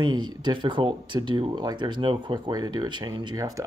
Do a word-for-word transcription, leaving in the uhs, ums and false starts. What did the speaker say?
Difficult to do, like there's no quick way to do a change. You have to